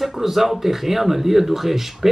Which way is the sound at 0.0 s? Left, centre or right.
Centre.